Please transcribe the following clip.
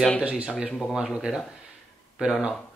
Antes y sabías un poco más lo que era, pero no.